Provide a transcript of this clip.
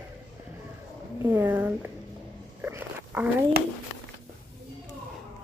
And I